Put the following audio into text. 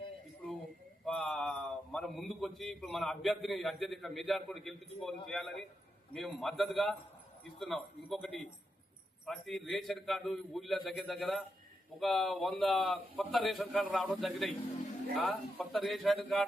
ఇప్పుడు మనం ముందుకు వచ్చి ఇప్పుడు మన అభ్యర్థిని అత్యధిక మెజార్టీ గెలిపించుకోవాలని చేయాలని మేము మద్దతుగా ఇస్తున్నాం. ఇంకొకటి, ప్రతి రేషన్ కార్డు ఊళ్ళో దగ్గర దగ్గర ఒక 100 కొత్త రేషన్ కార్డు రావడం జరిగినాయి. కొత్త రేషన్ కార్డు.